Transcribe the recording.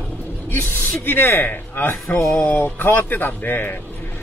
一式ね、変わってたんで、